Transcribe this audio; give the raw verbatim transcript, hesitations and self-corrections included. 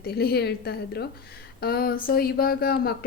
ಅಂತೇಳಿ ಹೇಳ್ತಾಯಿದ್ರು. ಸೊ ಇವಾಗ ಮಕ್ಳು.